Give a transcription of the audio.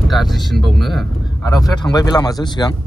गाज्रिसिनबावनो। आदाफ्राया थांबाय बे लामाजों सिगां।